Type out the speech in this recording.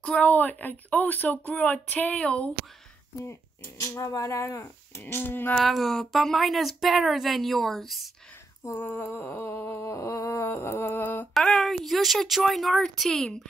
I also grew a tail. But mine is better than yours. You should join our team.